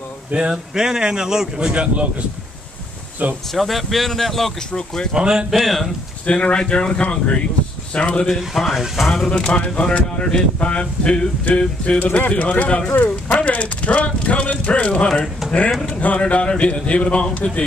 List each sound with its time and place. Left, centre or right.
0.3 s speech: centre
3.2 s speech: right
3.5 s speech: centre
5.1 s speech: centre
5.5 s speech: centre
6.2 s speech: left
8.8 s speech: centre
9.5 s speech: left